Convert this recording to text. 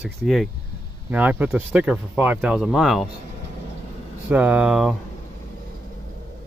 68. Now I put the sticker for 5,000 miles. So